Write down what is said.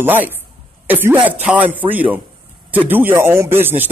Life. If you have time freedom to do your own business.